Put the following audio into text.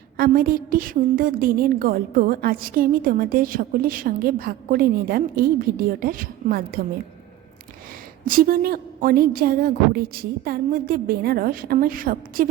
আমার একটি সুন্দর দিনের গল্প আজকে আমি তোমাদের সকলের সঙ্গে ভাগ করে নিলাম এই ভিডিওটার মাধ্যমে। জীবনে অনেক জায়গা ঘুরেছি, তার মধ্যে বেনারস আমার সবচেয়ে।